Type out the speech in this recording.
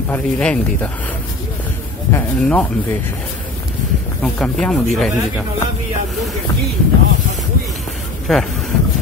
Campare di rendita. No, invece, non campiamo di rendita. Cioè,